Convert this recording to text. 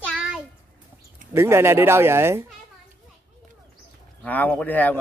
Đứng đây nè, đi đâu vậy? Không, không có đi theo.